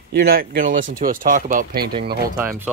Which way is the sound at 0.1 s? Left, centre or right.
Right.